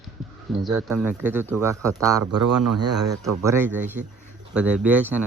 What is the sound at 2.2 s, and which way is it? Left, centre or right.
Speech, right.